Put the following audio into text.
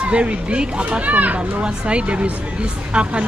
Very big. Apart from the lower side, there is this upper.